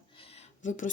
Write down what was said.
Ви.